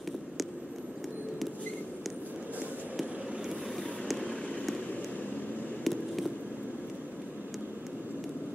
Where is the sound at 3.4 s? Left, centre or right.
Centre.